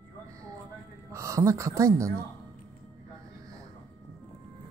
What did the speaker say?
鼻硬いんだね。